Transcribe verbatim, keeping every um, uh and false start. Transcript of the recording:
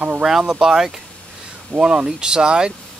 Come around the bike, one on each side.